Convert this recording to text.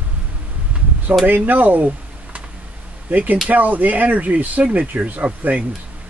So they know, they can tell the energy signatures of things.